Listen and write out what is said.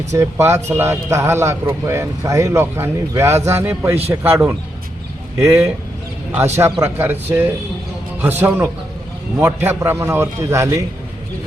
5 लाख, 10 लाख रुपये आणि काही लोकांनी व्याजाने पैसे काढून हे अशा प्रकारचे फसवणूक मोठ्या प्रमाणावरती झाली.